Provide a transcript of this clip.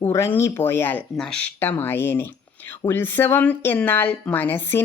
ഉറങ്ങിപ്പോയാൽ നഷ്ടമായേനെ. ഉത്സവം എന്നാൽ മനസ്സിന്.